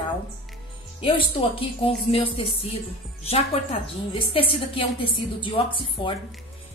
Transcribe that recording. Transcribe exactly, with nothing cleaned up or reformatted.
Eu estou aqui com os meus tecidos já cortadinhos. Esse tecido aqui é um tecido de Oxford.